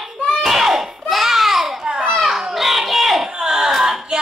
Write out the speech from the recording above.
Dad! Dad! Matthew!